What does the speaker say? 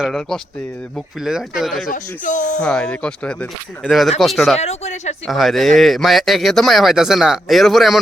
কষ্টে বুক ফুলে হাঁটতে যাইতেছে। হ্যাঁ রে, কষ্ট হইতে এদের কষ্টটা। শেয়ারও করে সারছি। হ্যাঁ রে, মায়া একে তো মায়া হইতাছে না, এর উপরে এমন।